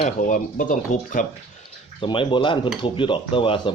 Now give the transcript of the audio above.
เพราะว่าบ่ต้องทุบครับ สมัยโบราณเพิ่นทุบอยู่ดอก แต่ว่าส